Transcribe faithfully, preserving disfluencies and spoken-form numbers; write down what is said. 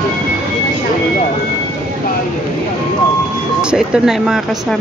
So ito na yung mga kasama.